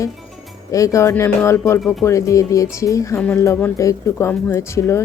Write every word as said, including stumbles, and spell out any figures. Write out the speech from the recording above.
এই কারণে আমি অল্প অল্প করে দিয়ে দিয়েছি। আমার লবণটা একটু কম হয়েছিল।